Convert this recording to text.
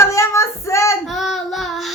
Yakalayamazsın. Allah.